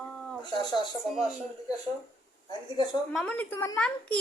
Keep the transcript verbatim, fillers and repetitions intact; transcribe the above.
আসো আসো আসো বাবা, আসো, এদিকে আসো, এদিকে আসো। মামুনি, তোমার নাম কি?